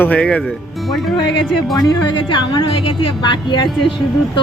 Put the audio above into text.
হয়ে গেছে, বল্টুর হয়ে গেছে, বনির হয়ে গেছে, আমার হয়ে গেছে, বাকি আছে শুধু।